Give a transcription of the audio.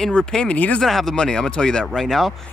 In repayment, he doesn't have the money, I'm gonna tell you that right now.